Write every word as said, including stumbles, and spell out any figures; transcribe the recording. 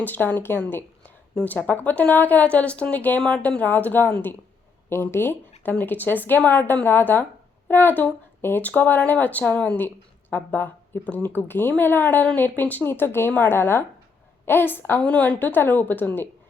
నేర్పించడానికి అంది. నువ్వు చెప్పకపోతే నాకెలా తెలుస్తుంది, గేమ్ ఆడడం రాదుగా అంది. ఏంటి, తమరికి చెస్ గేమ్ ఆడడం రాదా? రాదు, నేర్చుకోవాలనే వచ్చాను అంది. అబ్బా, ఇప్పుడు నీకు గేమ్ ఎలా ఆడాలో నేర్పించి నీతో గేమ్ ఆడాలా? ఎస్, అవును అంటూ తల ఊపుతుంది.